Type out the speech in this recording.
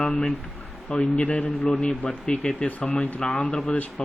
Environment ఇంజనీరింగ్లోని భర్తీకి అయితే సంబంధించిన ఆంధ్రప్రదేశ్.